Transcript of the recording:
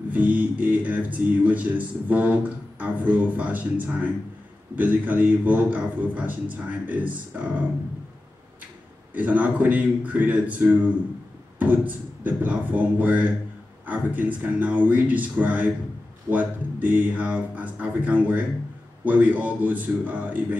VAFT, which is Vogue Afro Fashion Time. Basically, Vogue Afro Fashion Time is an acronym created to put the platform where Africans can now redescribe what they have as African wear, where we all go to events.